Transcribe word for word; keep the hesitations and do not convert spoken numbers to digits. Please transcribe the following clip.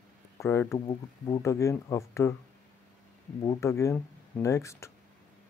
Try to boot, boot again. After boot again, next.